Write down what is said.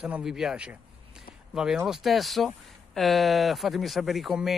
Se non vi piace va bene lo stesso. Fatemi sapere i commenti.